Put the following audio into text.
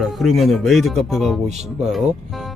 그러면은 메이드 카페 가고 씨발. 어?